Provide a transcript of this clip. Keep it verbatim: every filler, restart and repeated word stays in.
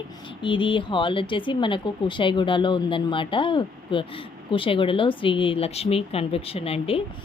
ఇది హాల్ వచ్చేసి మనకు కుషాయిగూడలో ఉందన్నమాట. కుషాయిగూడలో శ్రీ లక్ష్మీ కన్వెక్షన్ అండి.